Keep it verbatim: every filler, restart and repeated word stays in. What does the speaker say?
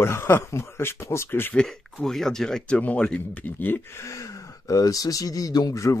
Voilà, moi je pense que je vais courir directement aller me baigner. Euh, ceci dit, donc je